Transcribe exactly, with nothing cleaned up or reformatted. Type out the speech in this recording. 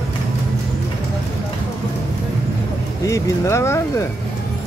İyi, bin lira verdi.